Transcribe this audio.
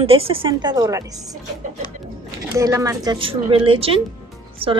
De $60. De la marca True Religion.